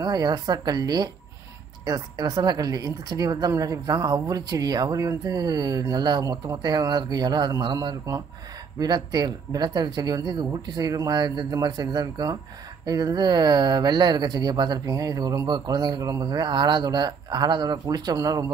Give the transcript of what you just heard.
ரசக்கல்லி, ரசனக்கல்லி இந்த செடியை வந்து தான் முன்னாடி தான். அவுரி செடி, அவுரி வந்து நல்லா மொத்த மொத்தையாக இருக்கும் இலை, அது மரமாக இருக்கும். விடத்தேர் செடி வந்து இது ஊட்டி சைடு இந்த மாதிரி செடி தான் இருக்கும். இது வந்து வெள்ளை இருக்க செடியை பார்த்துருப்பீங்க. இது ரொம்ப குழந்தைங்களுக்கு ரொம்ப ஆடாதொடை குளித்தோம்னா ரொம்ப.